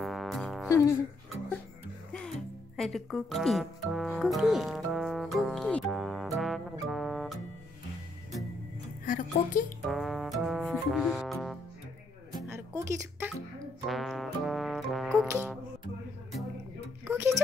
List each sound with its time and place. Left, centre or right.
0.0 s music: centre
0.7 s speech: centre
2.8 s music: centre
9.0 s a woman's voice: left
9.8 s music: centre
12.4 s music: centre
13.8 s brass instrument: centre
15.2 s music: centre
17.1 s a sound: centre